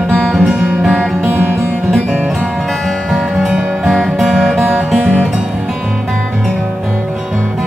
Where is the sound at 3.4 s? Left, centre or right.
Centre.